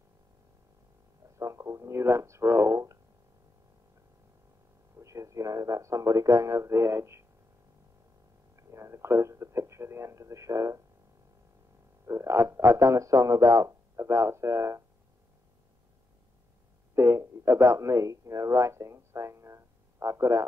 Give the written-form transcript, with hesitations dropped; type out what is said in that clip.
A song called New Lamps for Old, which is, you know, about somebody going over the edge. You know, the close of the picture, the end of the show. I've done a song about me, you know, writing, saying I've got out.